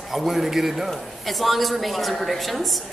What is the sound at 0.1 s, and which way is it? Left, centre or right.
A man's voice, centre.